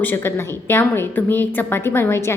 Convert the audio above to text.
शकत नाही. त्यामुळे तुम्ही एक चपाती बनवायची.